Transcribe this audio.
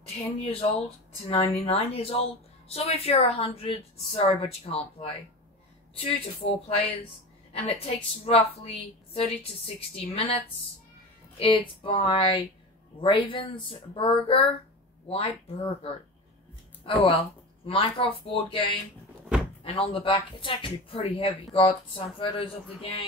10 years old to 99 years old, so if you're 100, sorry but you can't play. 2 to 4 players, and it takes roughly 30 to 60 minutes. It's by Ravensburger. Why burger? Oh well. Minecraft board game, and on the back, it's actually pretty heavy. Got some photos of the game.